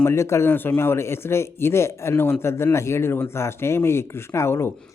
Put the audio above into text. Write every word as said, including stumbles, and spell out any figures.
ಮಲ್ಲಿಕಾರ್ಜುನ ಸ್ವಾಮಿ ಅವರ ಹೆಸರೇ ಇದೆ ಅನ್ನುವಂಥದ್ದನ್ನು ಹೇಳಿರುವಂತಹ ಸ್ನೇಹಮಯಿ ಕೃಷ್ಣ ಅವರು.